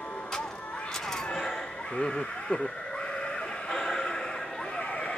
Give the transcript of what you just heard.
Ooh.